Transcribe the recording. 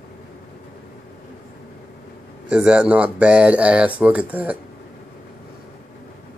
Is that not badass? Look at that.